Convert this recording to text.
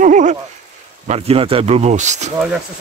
Martina, to je blbost. No, jak se.